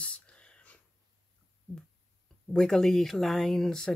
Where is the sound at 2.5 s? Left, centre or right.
Centre.